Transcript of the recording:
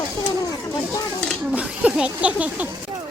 없으면은 약간 머리 깨야 돼. 왜 깨?